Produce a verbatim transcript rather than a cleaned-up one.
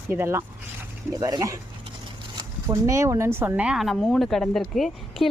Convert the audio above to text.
இதெல்லாம் இங்கே பாருங்க, ஒன்றே ஒன்றுன்னு சொன்னேன், ஆனால் மூணு கிடந்திருக்கு. கீழே.